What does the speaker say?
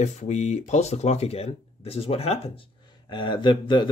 If we pulse the clock again, this is what happens. The